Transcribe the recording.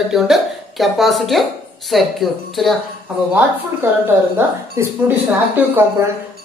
And capacitive circuit, சரியா? அப்போ wattful கரண்ட்டாக இருந்தால் is produce active component.